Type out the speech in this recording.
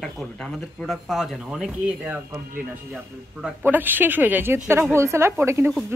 করবে, আমাদের প্রোডাক্ট পাওয়া যায় না। অনেকেই এটা কমপ্লেন আসে যে আপনাদের প্রোডাক্ট শেষ হয়ে যায়, যেহেতু তারা হোলসেলার, প্রোডাক্ট কিন্তু খুব।